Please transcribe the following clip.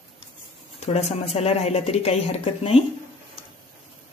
थोडासा मसाला राहिला तरी काही हरकत नाही.